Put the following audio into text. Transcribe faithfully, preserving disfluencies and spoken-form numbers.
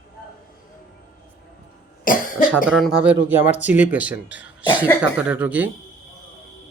সাধারণভাবে রুগী আমার চিলি পেশেন্ট, শীত কাতরের রুগী।